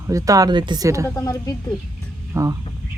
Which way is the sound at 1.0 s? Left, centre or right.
Centre.